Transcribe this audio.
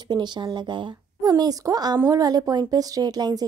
पे निशान लगाया। अब हमें इसको आर्म होल वाले पॉइंट पे स्ट्रेट लाइन से।